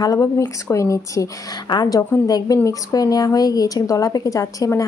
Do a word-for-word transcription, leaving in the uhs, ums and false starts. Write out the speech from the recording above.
ভালোভাবে মিক্স করে নিচ্ছি। আর যখন দেখবেন মিক্স করে নেওয়া হয়ে গিয়েছে, দলা পেকে যাচ্ছে, মানে।